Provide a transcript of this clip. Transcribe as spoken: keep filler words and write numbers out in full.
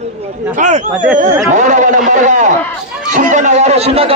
మూడవ నెంబర్గా సుంకన్న గారు సున్న.